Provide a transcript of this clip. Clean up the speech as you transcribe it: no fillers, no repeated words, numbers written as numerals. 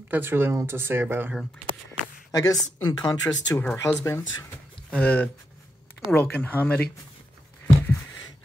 That's really all to say about her. I guess in contrast to her husband, Rokan Hamedi.